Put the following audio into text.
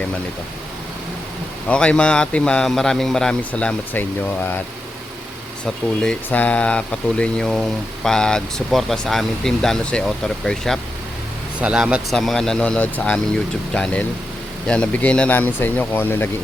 Nito. Okay mga ate, maraming maraming salamat sa inyo at sa patuloy niyong pagsuporta sa aming Team Dan Jose Auto Repair Shop. Salamat sa mga nanonood sa aming YouTube channel. Yan, nabigay na namin sa inyo kung ano naging